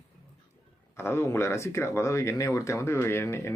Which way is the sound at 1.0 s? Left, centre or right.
Left.